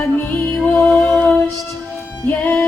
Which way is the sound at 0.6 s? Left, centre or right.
Left.